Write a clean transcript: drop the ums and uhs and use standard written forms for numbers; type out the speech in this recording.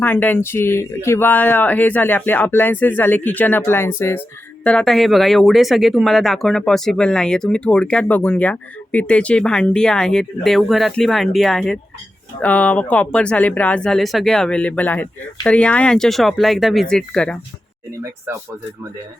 भांड्यांची किंवा हे झाले आपले अप्लायन्सेस झाले, किचन अप्लायन्सेस. तर आता हे बघा, एवढे सगळे तुम्हाला दाखवणं पॉसिबल नाही आहे. तुम्ही थोडक्यात बघून घ्या. पितेची भांडी आहेत, देवघरातली भांडी आहेत, कॉपर झाले, ब्रास झाले, सगळे अवेलेबल आहेत. तर या यांच्या शॉपला एकदा व्हिजिट करा. सिनेमॅक्सच्या अपोजिटमध्ये आहे.